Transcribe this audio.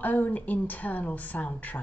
Own internal soundtrack.